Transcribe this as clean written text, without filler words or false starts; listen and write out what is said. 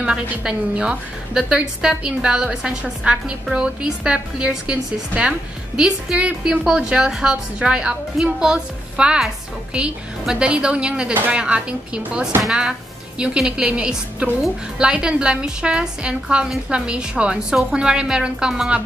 Makikita ninyo. The third step in Belo Essentials Acne Pro 3-Step Clear Skin System. This clear pimple gel helps dry up pimples fast. Okay? Madali daw niyang nadadry ang ating pimples. Sana yung kiniklaim niya is true. Lighten blemishes and calm inflammation. So, kunwari meron kang mga